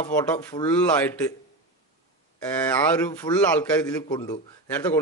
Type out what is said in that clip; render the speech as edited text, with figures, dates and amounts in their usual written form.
Photo ഫുള്ളായിട്ട് ആ ഒരു ഫുൾ ആൾക്കാർ ഇതിൽ കൊണ്ടു നേരത്തെ.